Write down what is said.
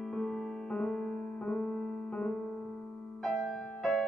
(no speech)